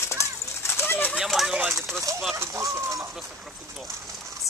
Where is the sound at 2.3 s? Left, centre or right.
Right.